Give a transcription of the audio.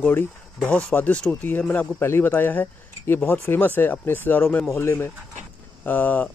गौड़ी बहुत स्वादिष्ट होती है, मैंने आपको पहले ही बताया है। ये बहुत फेमस है अपने रिश्तेदारों में, मोहल्ले में।